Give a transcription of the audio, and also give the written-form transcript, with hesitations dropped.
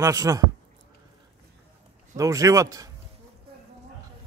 Konačno. Da u život.